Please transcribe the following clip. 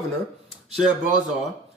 Sheshbazzar.